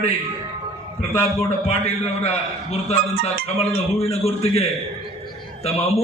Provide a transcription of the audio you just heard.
ಪ್ರತಾಪ್ ಗೌಡ ಪಾಟೀಲ್ರವರ ಗುರುತಾದಂತಹ ಕಮಲದ ಹೂವಿನ ಗುರುತಿಗೆ ತಮ್ಮ.